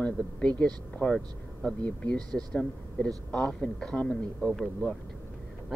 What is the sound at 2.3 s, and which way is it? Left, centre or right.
Speech, centre.